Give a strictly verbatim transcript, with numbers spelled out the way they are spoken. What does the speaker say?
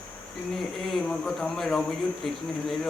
ทีนี้เอ๊ะมันก็ทำให้เราไปยึดติดในเรื่อง